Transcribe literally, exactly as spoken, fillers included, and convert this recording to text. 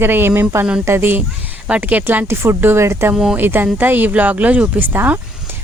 దగ్గర ఏమేం పని ఉంటుంది, వాటికి ఎట్లాంటి ఫుడ్ పెడతాము, ఇదంతా ఈ వ్లాగ్లో చూపిస్తా.